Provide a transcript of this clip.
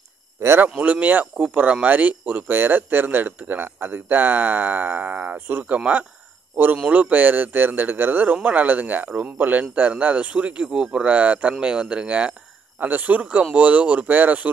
பேரை முழுமையாக கூப்பிட்ற மாதிரி ஒரு பெயரை தேர்ந்தெடுத்துக்கணும். அதுக்கு தான் சுருக்கமாக ஒரு முழு பெயர் தேர்ந்தெடுக்கிறது ரொம்ப நல்லதுங்க. ரொம்ப லென்த்தாக இருந்தால் அதை சுருக்கி கூப்பிட்ற தன்மை வந்துடுங்க. அந்த சுருக்கும் போது ஒரு பெயரை.